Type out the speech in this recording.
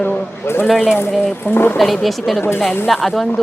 ಒಳ್ಳೊಳ್ಳೆ ಅಂದರೆ ಪುಂಗನೂರು ತಳಿ, ದೇಶಿ ತಳಿಗಳ್ನ ಎಲ್ಲ ಅದೊಂದು.